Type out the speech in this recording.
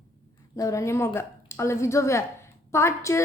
Dobra, nie mogę. Ale widzowie, patrzcie.